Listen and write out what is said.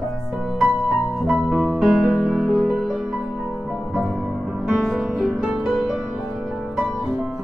(no speech)